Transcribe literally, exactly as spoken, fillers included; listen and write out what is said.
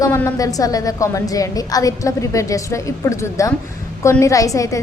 అన్నం తెలుసా లేదా కామెంట్ చేయండి. అది ఎట్లా ప్రిపేర్ చేస్తారో ఇప్పుడు చూద్దాం. కొన్ని రైస్ అయితే.